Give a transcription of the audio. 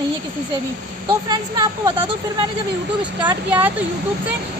नहीं है किसी से भी। तो फ्रेंड्स मैं आपको बता दूं, फिर मैंने जब यूट्यूब स्टार्ट किया है तो यूट्यूब से